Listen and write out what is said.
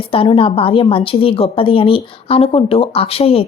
నా భార్య మంచిది గొప్పది అని అనుకుంటూ అక్షయ్.